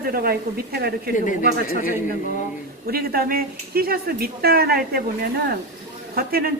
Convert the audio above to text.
들어가 있고 밑에가 이렇게 오바가 쳐져 있는 거. 우리 그다음에 티셔츠 밑단 할 때 보면은 겉에는.